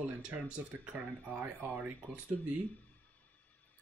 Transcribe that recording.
In terms of the current I, R equals to V.